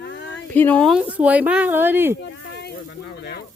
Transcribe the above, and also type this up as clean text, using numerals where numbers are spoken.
พี่น้องสวยมากเลยนี่ โอ้ยมันเน่าแล้ว